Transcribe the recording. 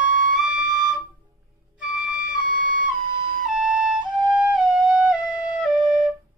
(no speech)